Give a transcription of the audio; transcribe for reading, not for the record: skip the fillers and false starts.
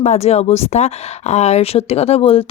বাজে অবস্থা। আর সত্যি কথা বলতে।